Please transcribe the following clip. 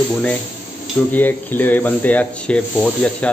भुने, क्योंकि ये खिले हुए बनते हैं अच्छे, बहुत ही अच्छे।